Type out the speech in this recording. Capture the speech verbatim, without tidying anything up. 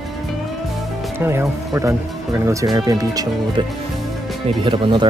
Anyhow, we're done. We're gonna go to Airbnb, chill a little bit, maybe hit up another.